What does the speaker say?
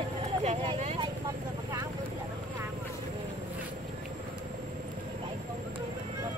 ចេះណា មិនទៅមកខាងគឺធ្លាក់ទៅខាងមក។